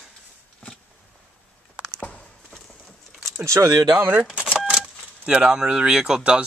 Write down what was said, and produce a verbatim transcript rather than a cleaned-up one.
And show the odometer. The odometer of the vehicle does